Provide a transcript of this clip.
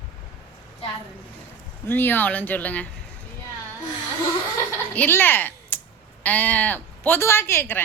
யார் ரெண்டு பேரும்? நீயும் அவளும் சொல்லுங்க. இல்ல, பொதுவா கேக்குறேன்.